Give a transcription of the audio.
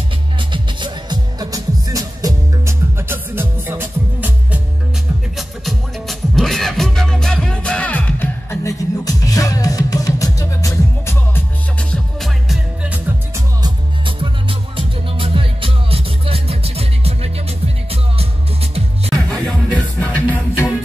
Wulira evumbe mu kavumba.